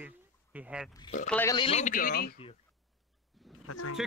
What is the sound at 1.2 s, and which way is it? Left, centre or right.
Speech, centre.